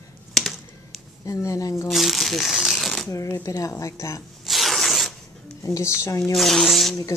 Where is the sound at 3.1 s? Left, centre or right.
Left.